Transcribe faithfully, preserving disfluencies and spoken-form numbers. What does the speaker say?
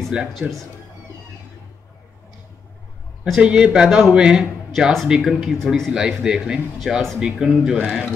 Lectures. अच्छा, ये पैदा हुए हैं, चार्ल्स डिकन की थोड़ी सी लाइफ देख लें। चार्ल्स डिकन जो हैं।